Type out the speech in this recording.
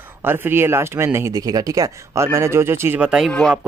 और फिर ये लास्ट में नहीं दिखेगा, ठीक है। और मैंने जो जो चीज़ बताई वो आपको।